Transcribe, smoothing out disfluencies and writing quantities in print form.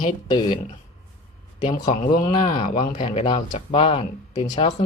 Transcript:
ให้ตื่น เตรียมของล่วงหน้า วางแผนเวลาออกจากบ้าน ตื่นเช้าขึ้น